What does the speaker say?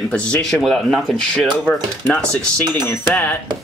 In position without knocking shit over. Not succeeding at that.